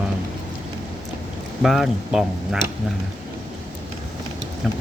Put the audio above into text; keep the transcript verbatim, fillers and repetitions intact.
บ้านป่องนักนะ